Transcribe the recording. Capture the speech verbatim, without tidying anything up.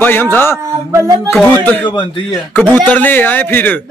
भाई हमजा, कबूतर तो बनती है। कबूतर ले आए फिर।